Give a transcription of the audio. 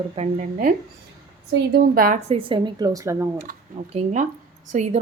ஒரு pendant. So இதுவும் back side semi க்ளோஸில் தான் வரும். ஓகேங்களா? ஸோ இது.